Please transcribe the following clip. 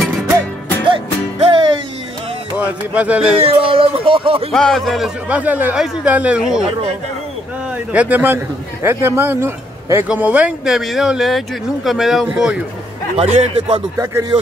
¡Ey! ¡Ey! ¡Ey! Oh, así, pásale. ¡Viva los bollos! Pásale, pásale, ahí sí dale el jugo. Este man, no, como 20 videos le he hecho y nunca me da un bollo. Pariente, cuando usted ha querido